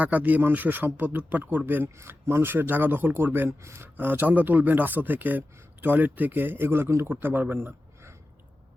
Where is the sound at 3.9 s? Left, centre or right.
Right.